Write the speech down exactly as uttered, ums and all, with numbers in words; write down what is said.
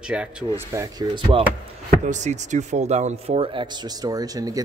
Jack tools back here as well. Those seats do fold down for extra storage, and to get